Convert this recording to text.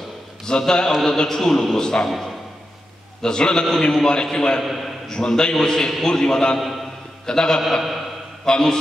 زه ده او د ده ټولو دوستانو ته د زړه له کومې مبارکي وایم. ژوندی اوسې، کور دې ودان. که دغه پانوس.